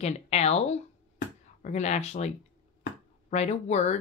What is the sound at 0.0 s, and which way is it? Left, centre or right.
Speech, left.